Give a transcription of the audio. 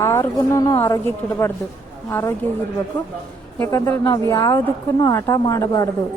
ಯಾರಿಗೂ ಆರೋಗ್ಯ ಕೆಡಬಾರ್ದು, ಆರೋಗ್ಯ ಇರಬೇಕು. ಯಾಕಂದರೆ ನಾವು ಯಾವುದಕ್ಕೂ ಹಠ ಮಾಡಬಾರ್ದು.